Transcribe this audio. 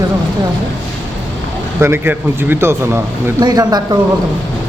অবস্থায় আছে। তাহলে কি এখন জীবিত আছে না মৃত? না, এটা ডাক্তারবাবু বলতে পারবো।